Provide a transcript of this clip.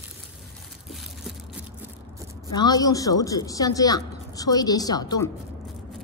然后用手指像这样戳一点小洞。